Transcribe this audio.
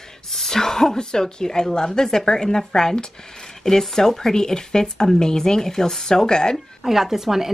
So, so cute. I love the zipper in the front. It is so pretty. It fits amazing. It feels so good. I got this one in